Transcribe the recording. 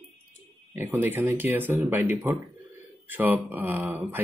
এখন এখানে কি আছে, বাই ডিফল্ট সব।